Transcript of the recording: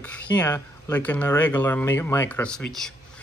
Here, like in a regular microswitch.